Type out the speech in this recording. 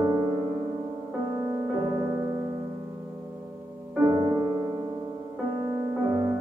(no speech)